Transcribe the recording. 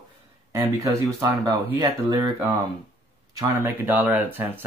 And because he was talking about, he had the lyric, trying to make a dollar out of 10